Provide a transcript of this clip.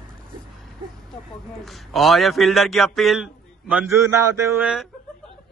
और ये फील्डर की अपील मंजूर ना होते हुए।